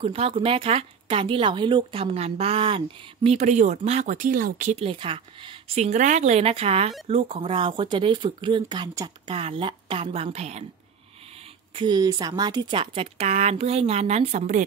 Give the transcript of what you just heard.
คุณพ่อคุณแม่คะ การที่เราให้ลูกทำงานบ้าน มีประโยชน์มากกว่าที่เราคิดเลยค่ะ สิ่งแรกเลยนะคะ ลูกของเราเขาจะได้ฝึกเรื่องการจัดการและการวางแผน คือสามารถที่จะจัดการเพื่อให้งานนั้นสำเร็จ